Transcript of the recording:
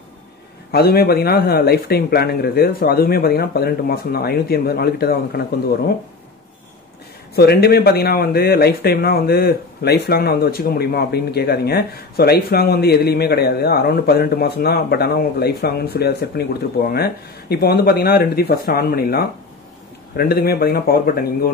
அதுவுமே பார்த்தீங்கன்னா life time பிளானுங்கிறது. So அதுவுமே பார்த்தீங்கன்னா 18 மாதம் தான், 580 நாள் கிட்ட தான் வந்து கணக்கு வந்து வரும். ஸோ ரெண்டுமே பார்த்தீங்கன்னா வந்து லைஃப் டைம்னா வந்து லைஃப் லாங் நான் வந்து வச்சுக்க முடியுமா அப்படின்னு கேட்காதீங்க. So life long வந்து எதுலேயுமே கிடையாது. அரௌண்ட் 18 மாதம் தான். பட் ஆனால் உங்களுக்கு லைஃப் லாங்னு சொல்லி அதை செட் பண்ணி கொடுத்துட்டு போவாங்க. இப்போ வந்து பார்த்தீங்கன்னா ரெண்டுத்தையும் ஃபஸ்ட்டு ஆன் பண்ணிடலாம். ரெண்டுத்துக்குமே பார்த்தீங்கன்னா பவர் பட்டன் இங்கே.